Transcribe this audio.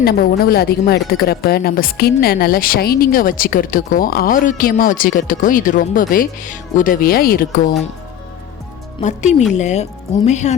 நம்ம உணவில் அதிகமாக எடுத்துக்கிறப்ப நம்ம ஸ்கின்னை நல்லா ஷைனிங்காக வச்சுக்கிறதுக்கும் ஆரோக்கியமாக வச்சுக்கிறதுக்கும் இது ரொம்பவே உதவியாக இருக்கும். மத்தி மீனில் ஒமேகா.